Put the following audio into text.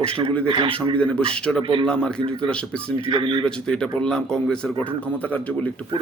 প্রশ্নগুলি দেখলাম, সংবিধানের বৈশিষ্ট্যটা পড়লাম, মার্কিন যুক্তরাষ্ট্রের প্রেসিডেন্ট কীভাবে নির্বাচিত এটা পড়লাম, কংগ্রেসের গঠন ক্ষমতা কার্যাবলী একটু পড়ে।